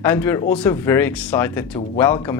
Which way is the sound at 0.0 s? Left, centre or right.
Centre.